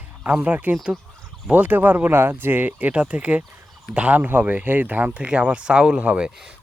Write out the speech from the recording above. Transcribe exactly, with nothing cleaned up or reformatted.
আমরা কিন্তু বলতে পারবো না যে এটা থেকে ধান হবে, এই ধান থেকে আবার চাউল হবে।